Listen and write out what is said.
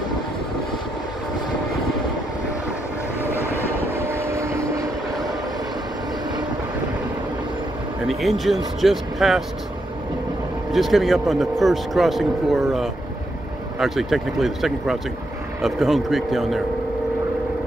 And the engine's just passed, just coming up on the first crossing for, actually technically the second crossing of Cajon Creek down there.